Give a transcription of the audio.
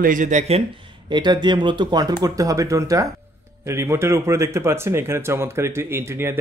এই যে দেখেন, এটা দিয়ে মূলত কন্ট্রোল করতে হবে ড্রোনটা। রিমোটের উপরে দেখতে পাচ্ছেন এখানে চমৎকার একটি এন্টেনা।